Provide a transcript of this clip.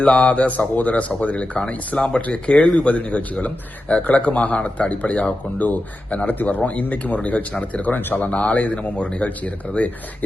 இல்லாத சகோதர சகோதரிகளுக்கான இஸ்லாம் பற்றிய கேள்வி பதில் நிகழ்ச்சிகளும் கிழக்கு மாகாணத்தை அடிப்படையாக கொண்டு நடத்தி வர்றோம். இன்னைக்கும் ஒரு நிகழ்ச்சி நடத்தியிருக்கிறோம். இன்ஷா அல்லாஹ் நாளைய தினமும் ஒரு நிகழ்ச்சி இருக்கிறது.